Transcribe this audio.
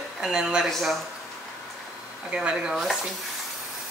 And then let it go. Okay, let it go. Let's see.